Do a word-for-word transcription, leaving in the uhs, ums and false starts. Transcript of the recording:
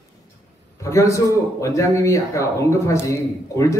박연수 원장님이 아까 언급하신 골든